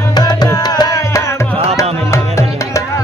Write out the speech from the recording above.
ख्वाबा में माँ मेरा।